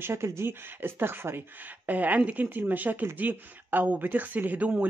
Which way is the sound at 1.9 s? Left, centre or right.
Right.